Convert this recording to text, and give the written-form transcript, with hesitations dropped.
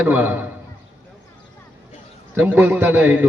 વાળા ચમ બોલતા નહીં?